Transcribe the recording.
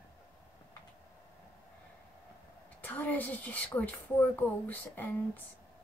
Torres has just scored 4 goals and